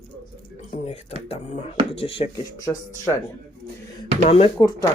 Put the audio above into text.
Niech to tam ma gdzieś jakieś przestrzenie. Mamy kurczaka.